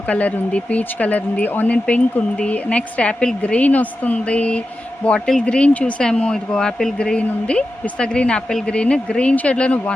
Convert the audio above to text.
Colour ఉంది, peach colour ఉంది, onion pink ఉంది. Next Apple green వస్తుంది. బాటిల్ గ్రీన్ చూసాము. ఇదిగో యాపిల్ గ్రీన్ ఉంది, పిస్తా green, Apple green, green షేడ్లోనే.